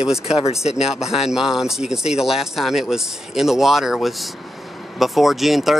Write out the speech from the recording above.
It was covered sitting out behind Mom, so you can see the last time it was in the water was before June 30th.